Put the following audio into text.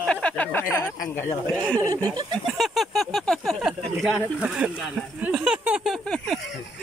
Kaya tanggal ako. Naghanap ka matanggalan.